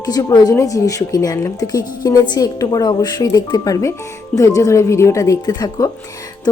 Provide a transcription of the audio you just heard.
কিছু প্রয়োজনীয় জিনিসও কিনে আনলাম। তো কী কী কিনেছি একটু পরে অবশ্যই দেখতে পারবে, ধৈর্য ধরে ভিডিওটা দেখতে থাকো। তো।